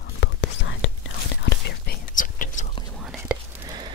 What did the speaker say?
On both sides now and out of your face, which is what we wanted.